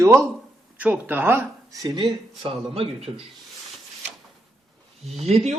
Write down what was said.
Yol çok daha seni sağlama götürür. 7.